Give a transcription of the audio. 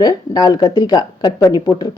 4 கத்திரிக்காய் கட் பண்ணி போட்டிருக்கேன்.